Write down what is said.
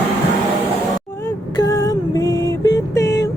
Huwag kang bibitiw.